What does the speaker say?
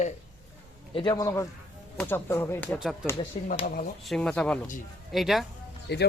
এটা মনে কর 75 হবে এটা। 75। এটা শিং মাথা ভালো। শিং মাথা ভালো। জি। এইটা? এটা।